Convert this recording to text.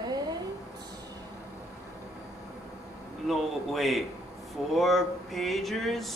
No, wait, four pagers?